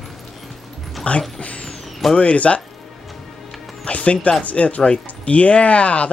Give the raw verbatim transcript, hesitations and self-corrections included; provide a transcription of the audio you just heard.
I... Wait, wait, is that... I think that's it, right? Yeah!